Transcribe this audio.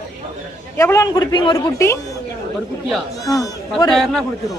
எவ்வளோன்னு கொடுப்பீங்க ஒரு குட்டி? ஒரு குட்டியா? ஒரு 10,000 கொடுத்துருவோம்.